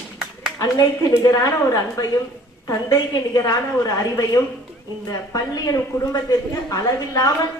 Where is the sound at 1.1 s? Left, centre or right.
Left.